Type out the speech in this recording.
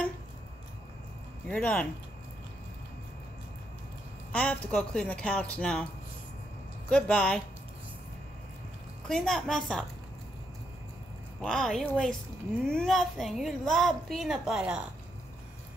You're done. I have to go clean the couch now. Goodbye. Clean that mess up. Wow, you waste nothing. You love peanut butter.